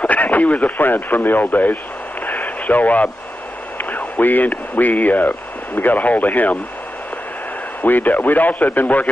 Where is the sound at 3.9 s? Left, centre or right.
Left.